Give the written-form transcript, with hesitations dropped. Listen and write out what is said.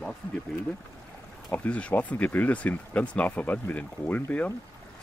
Schwarzen Gebilde. Auch diese schwarzen Gebilde sind ganz nah verwandt mit den Kohlenbeeren.